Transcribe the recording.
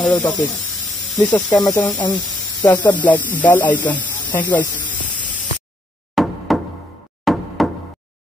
Another topic. Please subscribe my channel and press the black bell icon. Thank you guys.